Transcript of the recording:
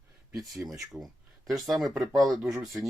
Під сімочку. Те ж саме припали дуже в ціні.